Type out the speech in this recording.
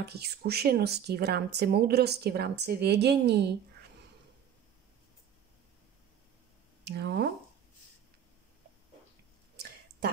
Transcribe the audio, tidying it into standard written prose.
Nějakých zkušeností, v rámci moudrosti, v rámci vědění. Jo.